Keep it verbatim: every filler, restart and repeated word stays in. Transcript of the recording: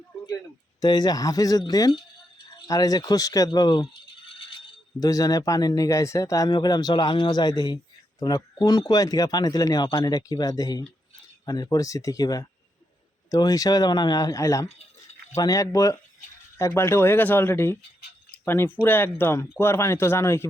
তো এই যে হাফিজউদ্দিন আর এই যে খুশকেত বাবু দুইজনে পানি নিয়ে গাইছে। তা আমিও বললাম চলো আমিও যাই দেখি তোমরা কোন কুয়ায় থেকে পানি তুলে নেওয়া, পানিটা কিবা দেখি, পানির পরিস্থিতি কিবা। তো ওই হিসাবে যেমন আমি আ- আইলাম, পানি এক ব- এক বালতি হয়ে গেছে অলরেডি, পানি পুরো একদম কুয়ার পানি তো জানোই কি।